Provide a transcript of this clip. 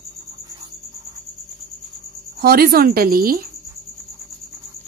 Horizontally.